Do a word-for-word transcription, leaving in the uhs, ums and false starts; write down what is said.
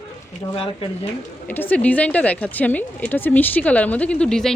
এটা হবে আরেকটা ডিজাইন। এটা হচ্ছে ডিজাইনটা দেখাচ্ছি আমি। এটা হচ্ছে মিষ্টি কালারের মধ্যে, কিন্তু ডিজাইন।